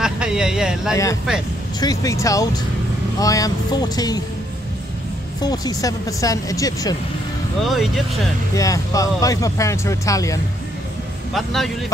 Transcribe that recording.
Yeah, like your face. Truth be told, I am 47% Egyptian. Oh, Egyptian. Yeah, but both my parents are Italian. But now you live